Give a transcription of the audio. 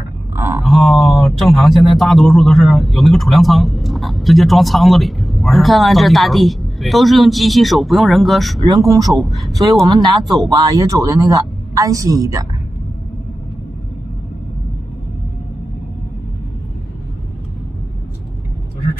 然后正常现在大多数都是有那个储粮仓，直接装仓子里。你看看这大地，都是用机器手，不用人工手，所以我们俩走吧，也走的那个安心一点。都是。